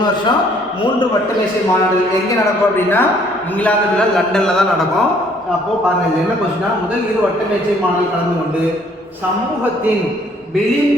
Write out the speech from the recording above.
வருஷம் 3 வட்டமேசை மாநாடு எங்கே நடக்கும் அப்படின்னா இங்கிலாந்துல லண்டனில் தான் நடக்கும். அப்போது பாருங்க, இது என்ன கொஸ்டினா, முதல் இரு வட்டமேசை மாநாடு கலந்து கொண்டு சமூகத்தின் விளிம்பு